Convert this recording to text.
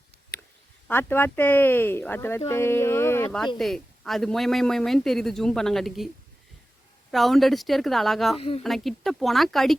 வாத்து வாத்தே வாத்து வாத்தே வாத்தே. அது மொய் மொய் மொய் மொயின்னு தெரியுது ஜூம் பண்ணங்காட்டிக்கு. ரவுண்ட் அடிச்சுட்டே இருக்குது அழகா. ஆனால் கிட்ட போனால் கடி.